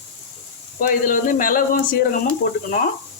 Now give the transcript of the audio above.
இப்போ இதில் வந்து மிளகும் சீரகமும் போட்டுக்கணும்.